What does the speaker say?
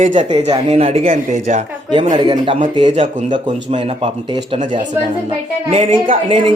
తేజ నేను అడిగాను తేజ, ఏమని అడిగానంటే అమ్మ తేజ కుందా కొంచెమైనా పాపం టేస్ట్ అన్నా చేస్తాను. నేను ఇంకా.